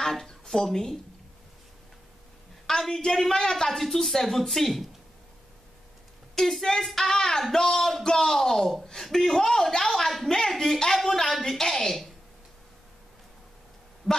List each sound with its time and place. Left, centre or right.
0.0 s a woman's voice: centre
2.7 s a woman's voice: centre
6.3 s a woman's voice: centre
14.0 s a sound: right